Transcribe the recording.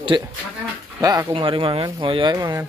Dek. Lah aku mari mangan, ngoyo ae mangan.